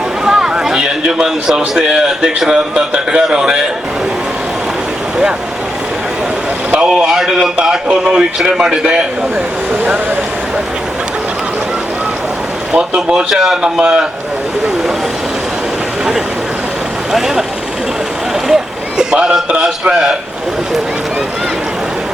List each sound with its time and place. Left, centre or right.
0.3 s a man's voice: centre
6.7 s speech: right
7.1 s a man's voice: centre
12.7 s a man's voice: centre
17.1 s a man's voice: centre
18.4 s a man's voice: centre